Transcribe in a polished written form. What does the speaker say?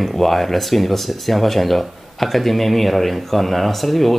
Wireless, quindi stiamo facendo HDMI mirroring con la nostra TV.